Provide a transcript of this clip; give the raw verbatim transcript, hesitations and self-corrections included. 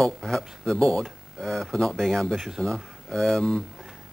Perhaps the board uh, for not being ambitious enough. Um,